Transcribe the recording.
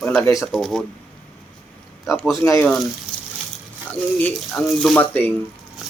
Panglagay sa tuhod. Tapos ngayon, ang dumating,